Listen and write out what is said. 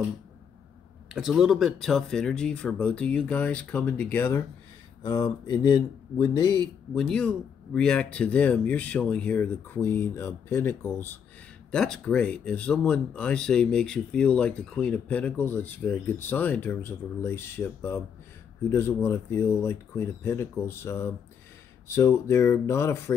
It's a little bit tough energy for both of you guys coming together. And then when you react to them, you're showing here the Queen of Pentacles. That's great. If someone, I say, makes you feel like the Queen of Pentacles, that's a very good sign in terms of a relationship. Who doesn't want to feel like the Queen of Pentacles? So they're not afraid.